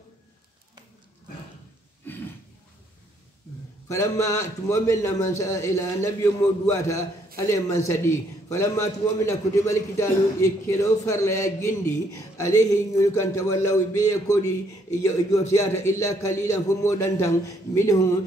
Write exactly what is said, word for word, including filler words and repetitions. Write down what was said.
Falamma tumo men na mansa ila nabiyo mo duwata ale mansadi. Falamma tumo men na kutiba alkitalu e kelo farla ya gindi alayhi ñul kan tawallaw be kodi jotiyata illa kalilan fo mo dantan minhum.